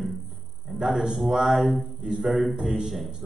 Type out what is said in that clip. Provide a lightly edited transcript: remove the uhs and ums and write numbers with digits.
And that is why he's very patient.